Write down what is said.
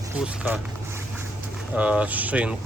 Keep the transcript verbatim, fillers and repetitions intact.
Пуска е, шинку.